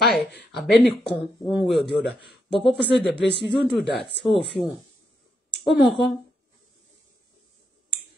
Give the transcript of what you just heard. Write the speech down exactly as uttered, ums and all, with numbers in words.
ẹ̀ àbẹ́nìkan one way or the other, but purposely they bless you. Don't do that. Ó fi wọn ó mọ nǹkan.